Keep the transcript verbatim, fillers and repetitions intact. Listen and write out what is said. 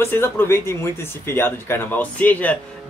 Vocês aproveitem muito esse feriado de carnaval, seja